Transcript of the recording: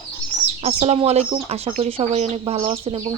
আসসালামু আলাইকুম, আশা করি সবাই অনেক ভালো আছেন এবং